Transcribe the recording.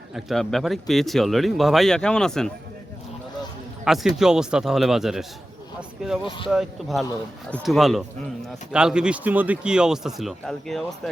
একটা ব্যাপারিক পেয়েছি অলরেডি। ভাইয়া কেমন আছেন? আজকের কি অবস্থা তাহলে বাজারের? আজকের অবস্থা একটু ভালো। একটু ভালো। কালকে বৃষ্টির মধ্যে কি অবস্থা ছিল? কালকের অবস্থা।